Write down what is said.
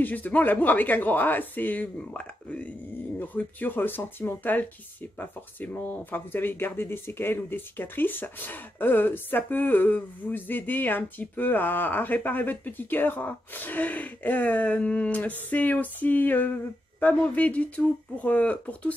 Justement, l'amour avec un grand A, c'est voilà, une rupture sentimentale qui c'est pas forcément... Enfin, vous avez gardé des séquelles ou des cicatrices. Ça peut vous aider un petit peu à réparer votre petit cœur. Hein. C'est aussi pas mauvais du tout pour tout.